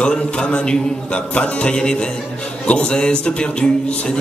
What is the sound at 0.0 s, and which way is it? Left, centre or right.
Speech, left.